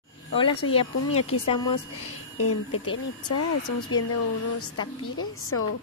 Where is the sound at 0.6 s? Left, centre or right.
Left.